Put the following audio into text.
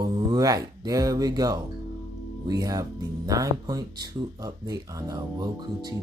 Alright, there we go. We have the 9.2 update on our Roku TV.